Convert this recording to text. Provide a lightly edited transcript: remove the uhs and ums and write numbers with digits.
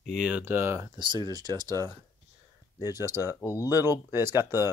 And the suit is just a little. It's got the